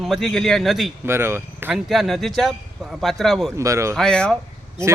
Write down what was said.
मध्ये गेली आहे नदी. आणि त्या नदीच्या पात्रावर हा या.